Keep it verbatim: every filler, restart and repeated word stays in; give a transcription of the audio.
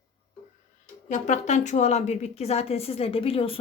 Yapraktan çoğalan bir bitki, zaten sizler de biliyorsunuz.